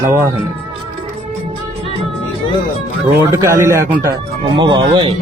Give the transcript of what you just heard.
వాహనం రోడ్డు ఖాళీ లేకుండా. అమ్మ బాబోయ్.